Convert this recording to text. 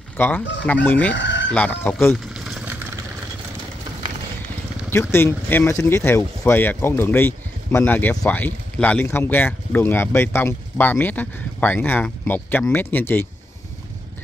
Có 50 m là đất thổ cư. Trước tiên em xin giới thiệu về con đường đi. Mình ghé phải là liên thông ra đường bê tông 3 m, khoảng 100 m nha anh chị.